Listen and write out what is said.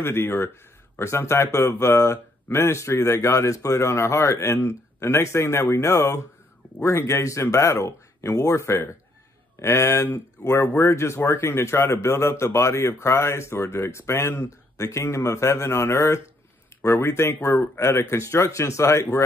Or some type of ministry that God has put on our heart. And the next thing that we know, we're engaged in battle, in warfare. And where we're just working to try to build up the body of Christ or to expand the kingdom of heaven on earth, where we think we're at a construction site, we're